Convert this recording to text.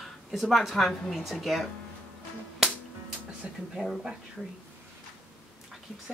It's about time for me to get a second pair of battery. I keep saying.